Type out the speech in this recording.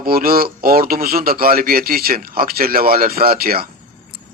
Kabulü, ordumuzun da galibiyeti için Hak Celle ve Alel Fatiha.